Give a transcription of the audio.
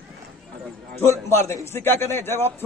झोल मार देंगे। इसे क्या करना है, जब आप।